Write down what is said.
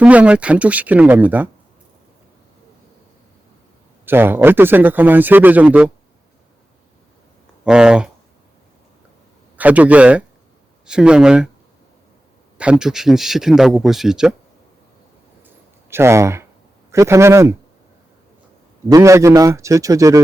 수명을 단축시키는 겁니다. 자, 얼뜻 생각하면 한 3배 정도 가족의 수명을 단축시킨다고 볼 수 있죠. 자, 그렇다면은 농약이나 제초제를